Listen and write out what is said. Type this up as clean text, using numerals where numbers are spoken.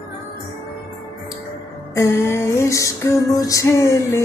ऐ इश्क मुझे ले।